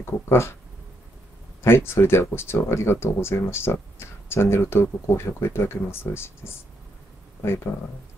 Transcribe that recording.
こうか。はい。それではご視聴ありがとうございました。チャンネル登録、高評価いただけますと嬉しいです。バイバイ。